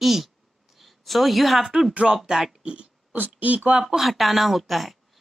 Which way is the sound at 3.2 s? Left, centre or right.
Right.